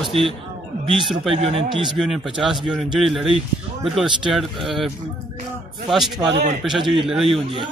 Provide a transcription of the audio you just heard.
20 روپے بھی ہونے، 30 بھی ہونے، 50 بھی ہونے، جڑی لڑائی بالکل سٹریٹ فرسٹ والے کول پیشہ جڑی لڑائی ہوندی ہے۔